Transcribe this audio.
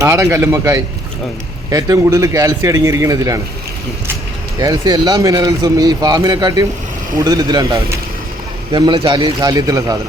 നാടൻ കല്ലുമ്മക്കായ് ഏറ്റവും കൂടുതൽ കാൽസ്യം അടങ്ങിയിരിക്കുന്ന ഇതിലാണ്. കാൽസ്യം എല്ലാ മിനറൽസും ഈ ഫാമിനെക്കാട്ടിയും കൂടുതൽ ഇതിലുണ്ടാവില്ല. ഇത് നമ്മളെ ചാലിയത്തുള്ള സാധനം.